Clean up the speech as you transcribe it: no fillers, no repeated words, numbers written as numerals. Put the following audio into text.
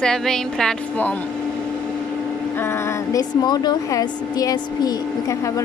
7 platform. This model has DSP. You can have a